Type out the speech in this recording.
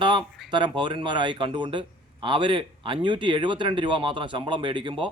തരം പൗരന്മാരായി കണ്ടുകൊണ്ട് അവർ 572 രൂപ മാത്രം ശമ്പളം മേടിക്കുമ്പോൾ.